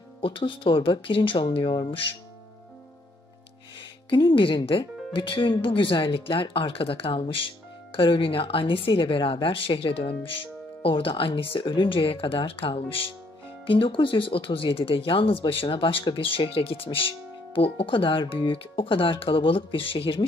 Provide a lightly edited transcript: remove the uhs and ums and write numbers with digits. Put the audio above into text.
30 torba pirinç alınıyormuş. Günün birinde bütün bu güzellikler arkada kalmış. Carolina annesiyle beraber şehre dönmüş. Orada annesi ölünceye kadar kalmış. 1937'de yalnız başına başka bir şehre gitmiş. Bu o kadar büyük, o kadar kalabalık bir şehirmiş.